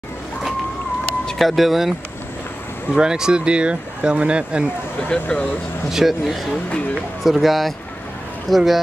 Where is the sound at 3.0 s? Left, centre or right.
Centre.